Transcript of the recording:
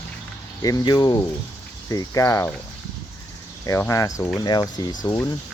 MU 49 L50 L40.